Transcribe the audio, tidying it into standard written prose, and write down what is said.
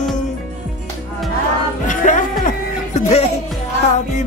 Happy birthday, happy.